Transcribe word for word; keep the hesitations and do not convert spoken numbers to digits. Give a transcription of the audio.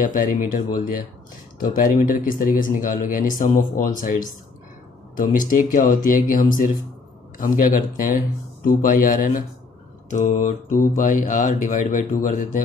या पेरीमीटर बोल दिया। तो पेरीमीटर किस तरीके से निकालोगे, यानी sum of all sides. तो मिस्टेक क्या होती है कि हम सिर्फ हम क्या करते हैं, to pi are है ना, तो two pi r divide by two कर देते हैं।